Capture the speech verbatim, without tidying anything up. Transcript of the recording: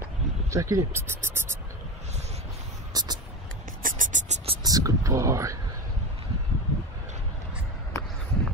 Jack, get in. Good boy.